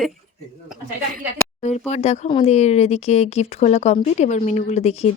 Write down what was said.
এরপর দেখো আমাদের এদিকে গিফট খোলা কমপ্লিট। এবার মেনুগুলো দেখিয়ে।